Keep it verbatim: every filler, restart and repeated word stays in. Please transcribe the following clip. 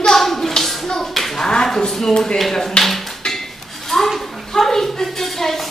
Дүрснүүд. За, дүрснүүд байж болно. Том том хэлбэртэй.